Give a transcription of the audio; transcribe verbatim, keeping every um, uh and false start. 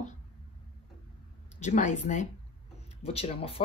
Demais, né? Vou tirar uma foto.